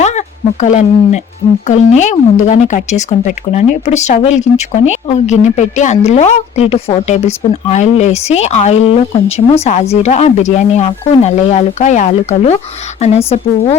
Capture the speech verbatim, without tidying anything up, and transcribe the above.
ముక్కలన్నీ ముక్కల్ని ముందుగానే కట్ చేసుకొని పెట్టుకున్నాను. ఇప్పుడు స్టవ్ వెలిగించుకొని ఒక గిన్నె పెట్టి అందులో three to four tablespoon oil వేసి, ఆయిల్లో కొంచెము సాజీరా, బిర్యానీ ఆకు, నల్ల యాలుక, యాలుకలు, అనాస పువ్వు.